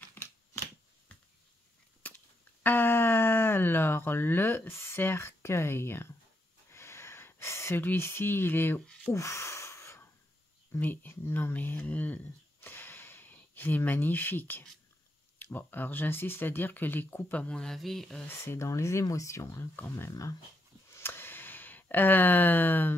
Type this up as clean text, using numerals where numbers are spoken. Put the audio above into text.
Alors, le cercueil. Celui-ci, il est ouf. Mais non, mais il est magnifique. Bon, alors j'insiste à dire que les coupes, à mon avis, c'est dans les émotions, hein, quand même. Hein.